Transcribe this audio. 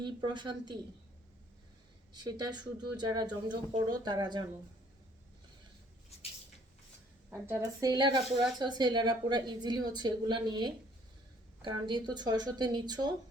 প্রশান্তি, সেটা শুধু যারা জমজম পড়ো তারা জানো। আর যারা সেলার আপুরা আছো, সেলার আপুরা ইজিলি হচ্ছে এগুলা নিয়ে, কারণ যেহেতু 600-তে নিচ্ছ।